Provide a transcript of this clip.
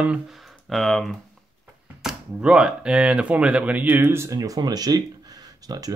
Right, and the formula that we're going to use in your formula sheet, it's not too